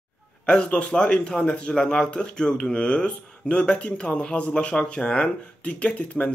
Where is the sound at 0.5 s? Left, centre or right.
Left.